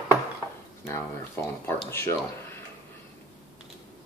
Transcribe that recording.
Now they're falling apart in the shell.